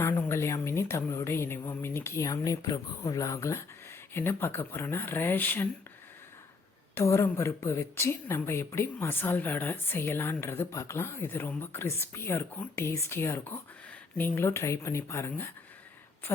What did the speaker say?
நான் உங்கள் யாமினி, தமிழோடு இணைவோம். இன்றைக்கி யாமினி பிரபு விலாகில் என்ன பார்க்க போகிறோன்னா, ரேஷன் துவரம்பருப்பு வச்சு நம்ம எப்படி மசால் வடை செய்யலான்றது பார்க்கலாம். இது ரொம்ப கிறிஸ்பியாக இருக்கும், டேஸ்டியாக இருக்கும். நீங்களும் ட்ரை பண்ணி பாருங்கள்.